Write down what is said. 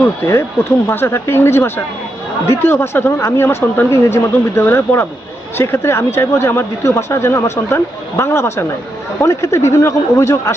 প্রথম ভাষা থাকে ইংরেজি ভাষা, দ্বিতীয় ভাষা ধরুন আমি আমার সন্তানকে ইংরেজি মাধ্যম বিদ্যালয়ে পড়াবো, সেক্ষেত্রে আমি চাইবো যে আমার দ্বিতীয় ভাষা যেন আমার সন্তান বাংলা ভাষা নেয়। অনেক ক্ষেত্রে বিভিন্ন রকম অভিযোগ।